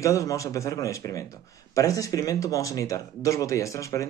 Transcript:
Vamos a empezar con el experimento. Para este experimento vamos a necesitar dos botellas transparentes.